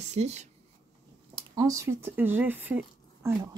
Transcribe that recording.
Ici. Ensuite, j'ai fait... Alors,